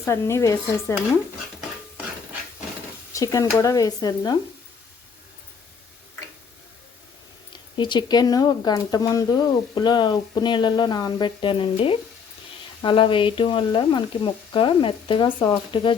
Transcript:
అన్నీ వేసేసాము. చికెన్ కూడా వేసేద్దాం. ఈ చికెన్ ఒక గంట ముందు ఉప్పు నీళ్ళల్లో నానబెట్టానండి. అలా వేయటం వల్ల మనకి ముక్క మెత్తగా సాఫ్ట్గా.